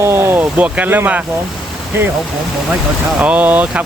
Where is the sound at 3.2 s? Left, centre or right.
Right.